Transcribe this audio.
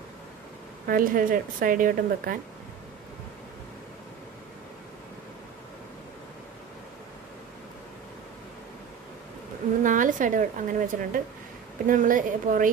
നാല് സൈഡിലോട്ടും വെക്കാൻ. നമ്മൾ നാല് സൈഡ് അങ്ങനെ വെച്ചിട്ടുണ്ട്. പിന്നെ നമ്മൾ പുറകിൽ.